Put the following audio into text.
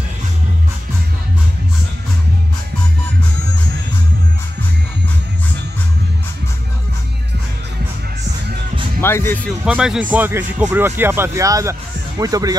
Mas esse foi mais um encontro que a gente cobriu aqui, rapaziada. Muito obrigado.